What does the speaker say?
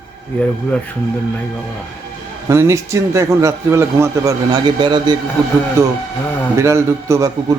এর উপর আর সুন্দর নাই বাবা। মানে নিশ্চিন্তে এখন রাত্রিবেলা ঘুমাতে পারবেন। আগে বেড়া দিয়ে কুকুর ঢুকতো, বিড়াল ঢুকতো বা কুকুর।